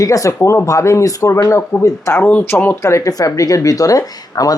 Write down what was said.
ঠিক আছে, কোনোভাবেই মিস করবেন না। খুবই দারুণ চমৎকার একটি ফ্যাব্রিকের ভিতরে আমাদের।